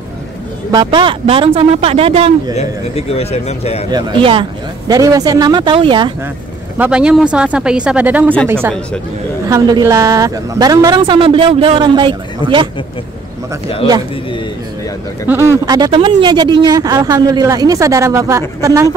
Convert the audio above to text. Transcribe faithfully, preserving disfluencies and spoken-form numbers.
Bapak bareng sama Pak Dadang. Ya, nanti ke W C enam saya antar. Iya. Dari W C enam tahu ya. Bapaknya mau sholat sampai Isya, Pak Dadang mau sampai Isya. Ya, sampai Isya juga. Alhamdulillah. Bareng-bareng sama beliau, beliau orang baik. Ya. Terima kasih. Ya. Nanti di, diantarkan. Mm-mm, ada temennya jadinya. Alhamdulillah. Ini saudara Bapak. Tenang.